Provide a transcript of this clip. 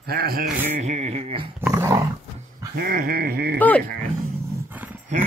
Boy.